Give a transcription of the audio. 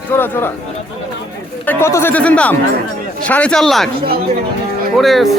জোড়া জোড়া। কত চাইতেছেন দাম? 4.5 লাখ। ওরে।